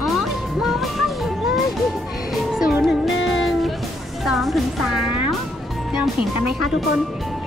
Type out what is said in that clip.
อ๋อมองไม่ค่อยเห็นเลย0 ถึง 1 2 ถึง 3ยอมเห็นกันไหมคะทุกคน?